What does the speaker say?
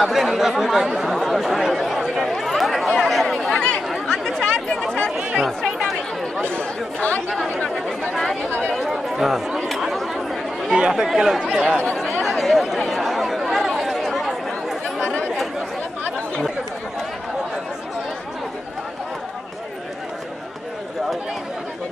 அப்படியே நில்றா. அந்த சேர்க்கு இந்த சேர்க்கு ஸ்ட்ரைட்டாவே. நீ யாரை கீழே வச்சுட்டியா?